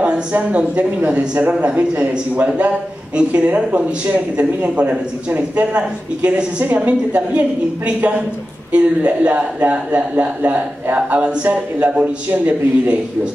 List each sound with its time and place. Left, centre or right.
0.0 s a man's voice: right